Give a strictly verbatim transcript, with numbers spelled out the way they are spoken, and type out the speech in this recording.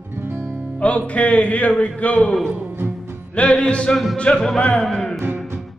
Okay, here we go. Ladies and gentlemen.